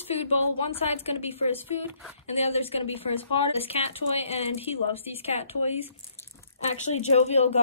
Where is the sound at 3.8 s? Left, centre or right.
Centre.